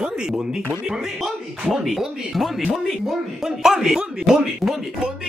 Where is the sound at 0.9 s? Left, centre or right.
Centre.